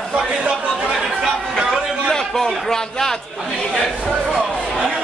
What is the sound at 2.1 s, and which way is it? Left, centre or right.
A man's voice, centre.